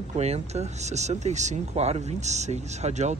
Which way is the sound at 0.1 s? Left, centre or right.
Right.